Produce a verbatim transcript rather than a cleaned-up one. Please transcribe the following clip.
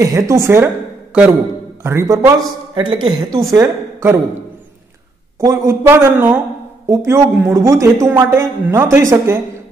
હેતુફેર કરવો. રિપર્પઝ એટલે કે હેતુફેર કરવો. કોઈ ઉત્પાદનનો ઉપયોગ મૂળભૂત હેતુ માટે ન થઈ શકે.